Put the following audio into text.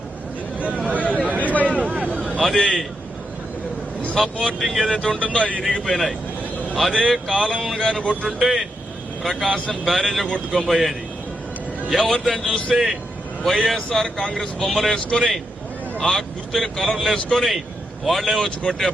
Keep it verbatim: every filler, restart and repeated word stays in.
అది సపోర్టింగ్ ఏదైతే ఉంటుందో అది ఇరిగిపోయినాయి. అదే కాలం గాని కొట్టుంటే ప్రకాశం బ్యారేజ్ కొట్టుకొని పోయేది. ఎవరిదని చూస్తే వైఎస్ఆర్ కాంగ్రెస్ బొమ్మలు వేసుకుని, ఆ గుర్తుని కలర్లు వేసుకుని వాళ్లే వచ్చి కొట్టే.